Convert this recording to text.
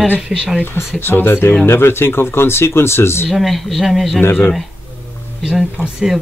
Réfléchir les conséquences. So that they will never think of consequences. Jamais, jamais, jamais, Never. Jamais. Ils ont une pensée.